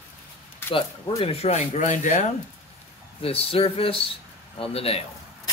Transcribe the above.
But we're going to try and grind down this surface on the nail.